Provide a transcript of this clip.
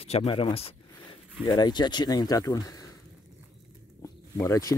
Ce a mai rămas. Iar aici cine a intrat un mărăcine.